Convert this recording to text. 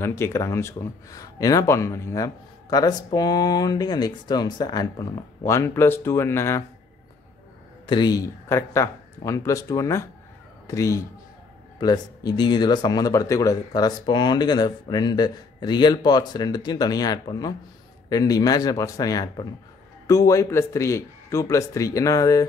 கேட்குறாங்கன்னு வச்சுக்கோங்க. என்ன பண்ணணும்? நீங்கள் கரஸ்பாண்டிங் அந்த எக்ஸ் டேர்ம்ஸை ஆட் பண்ணணும். 1 + 2 என்ன? 3. கரெக்டாக? 1 + 2 என்ன? 3. ப்ளஸ் இது இதெல்லாம் சம்மந்தப்படுத்தவே கூடாது. கரஸ்பாண்டிங் அந்த ரெண்டு ரியல் பார்ட்ஸ் ரெண்டுத்தையும் தனியாக ஆட் பண்ணணும், ரெண்டு இமேஜினரி பார்ட்ஸ் தனியாக ஆட் பண்ணணும். 2i + 3i, 2 + 3 என்ன அது?